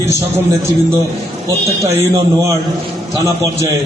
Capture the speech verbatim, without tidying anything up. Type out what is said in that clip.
সকল নেতৃবৃন্দ প্রত্যেকটা ইউনিয়ন, ওয়ার্ড, থানা পর্যায়ে।